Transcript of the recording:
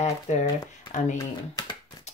Actor. I mean,